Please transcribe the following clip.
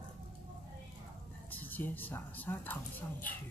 直接撒砂糖上去。